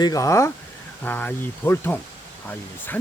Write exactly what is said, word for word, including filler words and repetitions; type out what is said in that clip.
제가 아, 이 벌통, 아, 이 산.